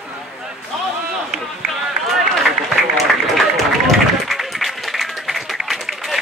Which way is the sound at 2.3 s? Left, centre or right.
Centre.